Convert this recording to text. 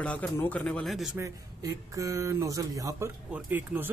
बढ़ाकर 9 करने वाले हैं, जिसमें एक नोजल यहाँ पर और एक नोजल।